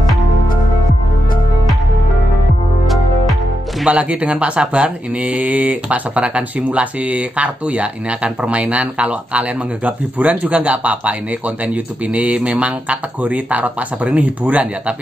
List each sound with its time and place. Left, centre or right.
3.8 s speech: centre